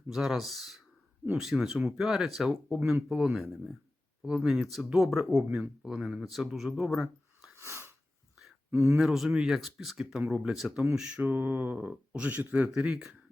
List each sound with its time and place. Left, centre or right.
0.1 s speech: centre
7.5 s sneeze: right
8.7 s speech: right
9.0 s speech: centre
11.2 s speech: right
12.6 s speech: centre